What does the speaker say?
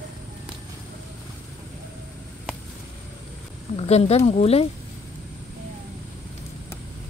Ang gaganda ng gulay.